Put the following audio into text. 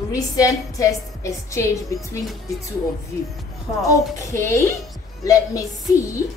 Recent text exchange between the two of you. Huh. Okay, let me see.